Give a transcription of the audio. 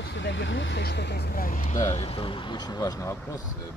Сюда вернуться и что-то исправить? Да, это очень важный вопрос.